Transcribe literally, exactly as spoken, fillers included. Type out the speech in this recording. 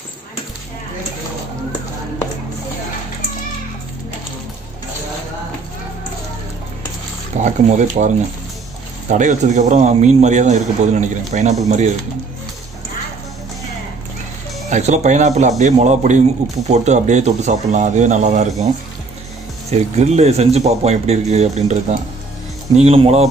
பார்க்கும் போதே பாருங்கள், தடை வச்சதுக்கப்புறம் மீன் மாதிரியே தான் இருக்க போகுதுன்னு நினைக்கிறேன். பைனாப்பிள் மாதிரியே இருக்கும். ஆக்சுவலாக பைனாப்பிள் அப்படியே மிளகா பொடி உப்பு போட்டு அப்படியே தொட்டு சாப்பிட்லாம், அதுவே நல்லா தான் இருக்கும். சரி, கிரில்லு செஞ்சு பார்ப்போம் எப்படி இருக்குது அப்படின்றது தான். நீங்களும் மிளகா